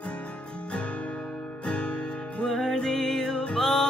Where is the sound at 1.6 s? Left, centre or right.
Left.